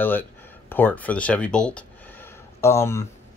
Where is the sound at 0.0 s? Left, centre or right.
Centre.